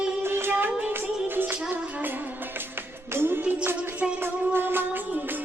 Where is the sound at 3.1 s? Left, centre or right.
Right.